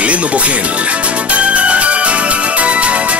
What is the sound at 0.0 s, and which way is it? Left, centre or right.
A man's voice, right.